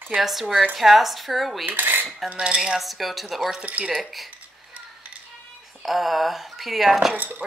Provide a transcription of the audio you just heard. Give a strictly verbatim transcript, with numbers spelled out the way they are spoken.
He has to wear a cast for a week, and then he has to go to the orthopedic, uh, pediatric.